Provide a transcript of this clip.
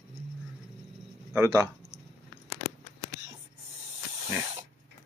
食べたね。